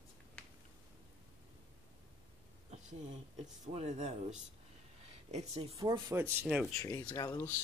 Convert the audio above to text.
See, it's one of those. It's a 4-foot snow tree. It's got a little